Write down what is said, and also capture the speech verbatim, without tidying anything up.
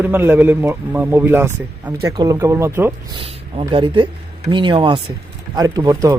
পরিমাণ লেভেলের মোবিল আছে। আমি চেক করলাম কেবলমাত্র, আমার গাড়িতে মিনিমাম আছে, আর একটু ভরতে হবে।